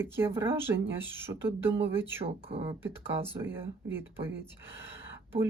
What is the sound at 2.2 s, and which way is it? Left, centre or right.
Speech, right.